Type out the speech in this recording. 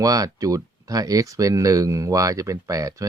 ว่าจุดถ้า x เป็น 1 y จะเป็น 8 ใช่ไหม